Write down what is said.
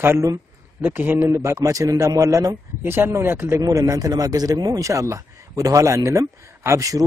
ካሉም ልክ ይሄንን በአቅማችን እንዳሟላ ነው የቻልነውን ያክል ደግሞ ለእናንተ ለማገዝ ደግሞ ኢንሻአላህ ወደ ኋላ አንልም። አብሽሩ።